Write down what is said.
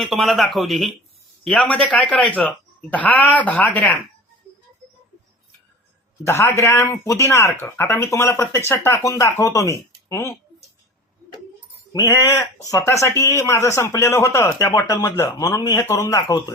तुम्हाला दाखवली ही. यामध्ये काय करायचं, 10 10 ग्रॅम, 10 ग्रॅम पुदिना अर्क. आता मी तुम्हाला प्रत्यक्षात टाकून दाखवतो. मी हे स्वतःसाठी माझं संपलेलं होतं त्या बॉटलमधलं, म्हणून मी हे करून दाखवतोय.